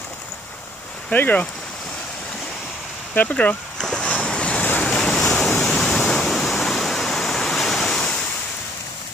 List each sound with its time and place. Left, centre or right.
1.1 s speech: left
3.2 s speech: left
3.7 s boat: centre
4.4 s waves: left
4.8 s waves: centre